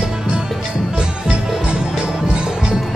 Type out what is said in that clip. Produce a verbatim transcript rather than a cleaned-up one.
(no speech)